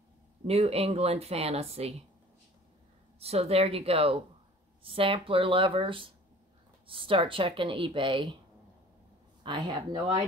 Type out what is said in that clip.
New England Fantasy. So there you go. Sampler lovers, start checking eBay. I have no idea.